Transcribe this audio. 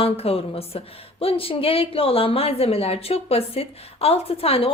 Kavurması. Bunun için gerekli olan malzemeler çok basit. 6 tane